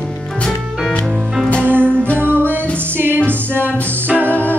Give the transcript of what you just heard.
And though it seems absurd.